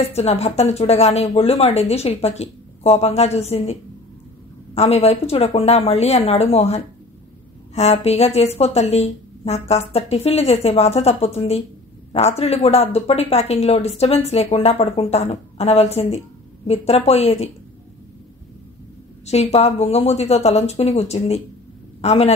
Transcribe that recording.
చేస్తున్న భర్తను చూడగానే ఒళ్ళు మండింది శిల్పకి. కోపంగా చూసింది. ఆమె వైపు చూడకుండా మళ్ళీ అన్నాడు మోహన్. హ్యాపీగా చేసుకో తల్లి, నాకు కాస్త టిఫిన్లు చేసే బాధ తప్పుతుంది. రాత్రులు కూడా దుప్పటి ప్యాకింగ్లో డిస్టర్బెన్స్ లేకుండా పడుకుంటాను అనవలసింది. బిత్తరపోయేది. శిల్ప బుంగమూతితో తలంచుకుని కూర్చుంది. ఆమె.